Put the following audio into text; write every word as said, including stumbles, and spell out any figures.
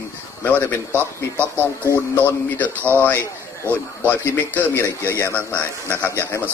ไม่ว่าจะเป็นป๊อปมีป๊อปปองกูลนนท์มีเดอะทอยโอ้ยบอยพีซเมเกอร์มีอะไรเยอะแยะมากมายนะครับอยากให้มา